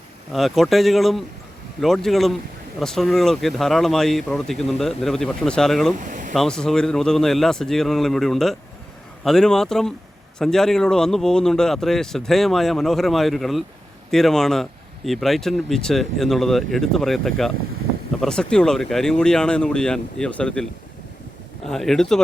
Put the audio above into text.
കോട്ടേജുകളും ലോഡ്ജുകളും റെസ്റ്റോറൻറ്റുകളൊക്കെ ധാരാളമായി പ്രവർത്തിക്കുന്നുണ്ട്. നിരവധി ഭക്ഷണശാലകളും താമസ സൗകര്യത്തിന് ഉതകുന്ന എല്ലാ സജ്ജീകരണങ്ങളും ഇവിടെയുണ്ട്. അതിന് മാത്രം സഞ്ചാരികളോട് വന്നു പോകുന്നുണ്ട്. അത്രേ ശ്രദ്ധേയമായ മനോഹരമായൊരു കടൽ തീരമാണ് ഈ ബ്രൈറ്റൺ ബീച്ച് എന്നുള്ളത് എടുത്തു പറയത്തക്ക പ്രസക്തിയുള്ള ഒരു കാര്യം കൂടിയാണ് എന്നുകൂടി ഞാൻ ഈ അവസരത്തിൽ എടുത്തു.